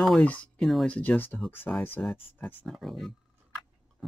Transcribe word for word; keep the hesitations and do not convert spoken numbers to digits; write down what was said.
Always, you can always adjust the hook size, so that's that's not really.